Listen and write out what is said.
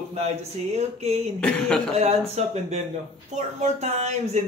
Now I just say, okay, inhale, hands up, and then four more times, and